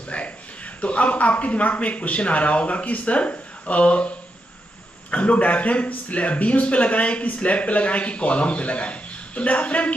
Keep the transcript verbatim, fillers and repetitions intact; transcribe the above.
है। तो अब आपके दिमाग में एक क्वेश्चन आ रहा होगा कि सर आ, हम लोग डायफ्राम बीम्स पे लगाएं कि स्लैब पे लगाएं कि कॉलम पे लगाएं। तो डायफ्राम।